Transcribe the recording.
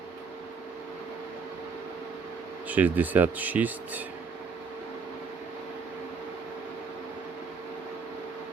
66.